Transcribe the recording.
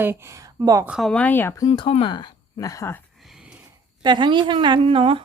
บอกเขาว่าอย่าเพิ่งเข้ามานะคะ แต่ทั้งนี้ทั้งนั้นเนาะ